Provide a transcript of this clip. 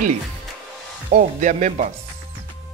Of their members.